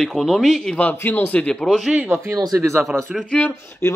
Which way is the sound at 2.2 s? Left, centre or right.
Right.